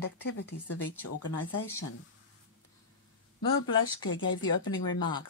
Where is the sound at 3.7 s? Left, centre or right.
Left.